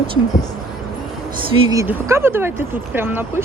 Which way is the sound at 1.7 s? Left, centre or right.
Centre.